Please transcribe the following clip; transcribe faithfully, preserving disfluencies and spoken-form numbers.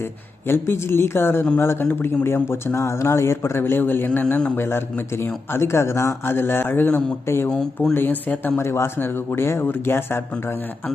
LPG league ஆகிறது நம்மளால் கண்டுபிடிக்க முடியாமல் போச்சுன்னா அதனால் ஏற்படுற விளைவுகள் என்னென்னு நம்ம எல்லாருக்குமே தெரியும். அதுக்காக தான் அதில் அழுகுன முட்டையவும் பூண்டையும் சேர்த்த மாதிரி வாசனை இருக்கக்கூடிய ஒரு கேஸ் ஆட் பண்ணுறாங்க. அந்த.